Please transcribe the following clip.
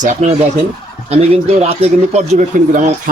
আপনারা দেখেন, আমি কিন্তু রাতে কিন্তু পর্যবেক্ষণ করি আমার।